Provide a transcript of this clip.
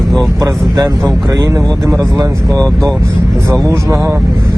До президента України Володимира Зеленського, до Залужного.